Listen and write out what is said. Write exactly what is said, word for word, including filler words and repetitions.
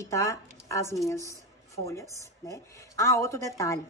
Tá as minhas folhas, né? Ah, outro detalhe.